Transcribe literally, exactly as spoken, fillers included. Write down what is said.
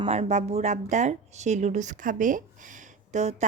আমার বাবুর আবদার, সে লুডুস খাবে। তো।